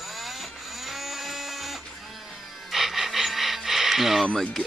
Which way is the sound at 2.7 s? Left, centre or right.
Centre.